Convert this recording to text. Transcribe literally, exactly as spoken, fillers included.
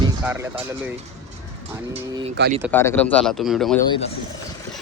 मी कारल्यात आलेलो आहे आणि काल इथं कार्यक्रम झाला, तुम्ही व्हिडिओमध्ये बघितला असेल.